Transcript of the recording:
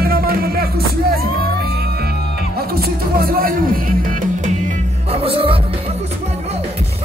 Una mano per me così, così tu quando aiuto. Accussì, guagliù.